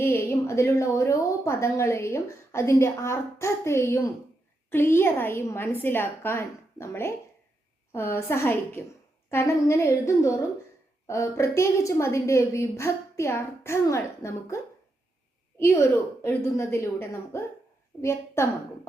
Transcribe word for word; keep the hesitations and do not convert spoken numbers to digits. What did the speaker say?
യും അതിലുള്ള ഓരോ പദങ്ങളെയും അതിന്റെ അർത്ഥത്തെയും ക്ലിയറായി മനസ്സിലാക്കാൻ നമ്മളെ സഹായിക്കും. കാരണം ഇങ്ങനെ എഴുതും തോറും പ്രത്യേകിച്ചും അതിന്റെ വിഭക്തി അർത്ഥങ്ങൾ നമുക്ക് ഈ ഒരു എഴുതുന്നതിലൂടെ നമുക്ക് വ്യക്തമാകും.